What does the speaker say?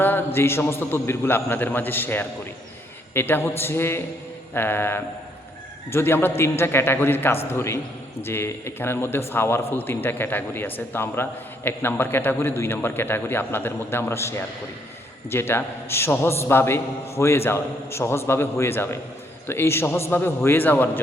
যেই সমস্ত তদবিরগুলো আপনাদের মাঝে শেয়ার করি, এটা হচ্ছে যদি আমরা তিনটা ক্যাটাগরির কাজ ধরি, যে এখানের মধ্যে পাওয়ারফুল তিনটা ক্যাটাগরি আছে, তো আমরা 1 number category, 2 number category আপনাদের মধ্যে আমরা শেয়ার করি, যেটা সহজভাবে হয়ে যাবে। তো এই সহজভাবে হয়ে যাওয়ার জন্য।